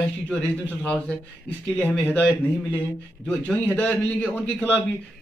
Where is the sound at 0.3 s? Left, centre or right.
Centre.